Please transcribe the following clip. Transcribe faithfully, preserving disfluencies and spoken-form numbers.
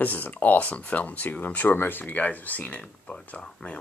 This is an awesome film, too. I'm sure most of you guys have seen it, but, uh, man,